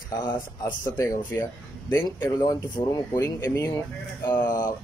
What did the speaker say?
6800 ރުފިޔާ. ދެން އެ ލޯންޗު ފުރުމު ކުރިން އެމީހުން.